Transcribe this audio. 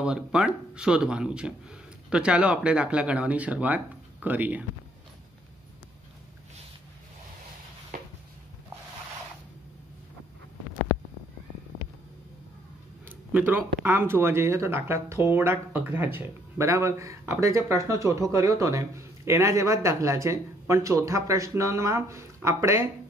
વર્ગ પણ શોધવાનું છે. તો ચાલો આપણે દાખલા ગણવાની શરૂઆત કરીએ. મિત્રો, આમ જોવા જઈએ તો દાખલા થોડાક અઘરા છે, બરાબર? આપણે જે પ્રશ્ન ચોથો કર્યો હતો ને એના જેવા જ દાખલા છે, પણ ચોથા પ્રશ્નમાં આપણે